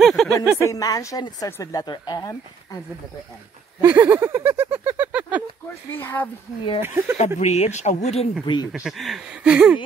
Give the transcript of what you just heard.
When we say mansion, it starts with letter M and with letter N. And of course, we have here a bridge, a wooden bridge. See?